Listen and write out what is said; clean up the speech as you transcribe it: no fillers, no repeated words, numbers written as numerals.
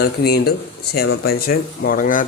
നിങ്ങൾക്ക് വീണ്ടും ക്ഷേമ പെൻഷൻ മുടങ്ങാതെ.